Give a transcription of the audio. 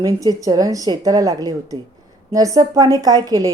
स्वामींचे चरण शेताला लागले होते. नरसप्पाने काय केले?